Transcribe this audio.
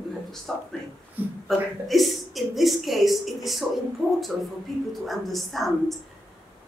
You have to stop me. But in this case, it is so important for people to understand.